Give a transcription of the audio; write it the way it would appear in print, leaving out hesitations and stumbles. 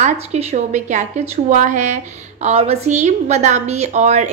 आज के शो में क्या कुछ हुआ है और वसीम बादामी और।